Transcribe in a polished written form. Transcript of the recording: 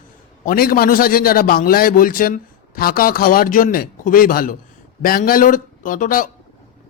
অনেক মানুষ আছেন যারা বাংলায় বলছেন। থাকা খাওয়ার জন্যে খুবই ভালো। ব্যাঙ্গালোর অতটা।